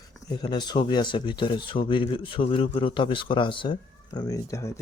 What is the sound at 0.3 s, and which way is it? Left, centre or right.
Speech, centre.